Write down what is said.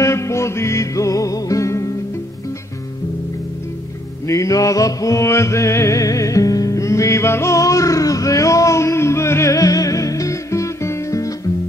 He podido, ni nada puede mi valor de hombre.